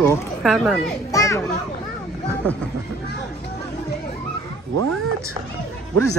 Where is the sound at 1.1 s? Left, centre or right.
Centre.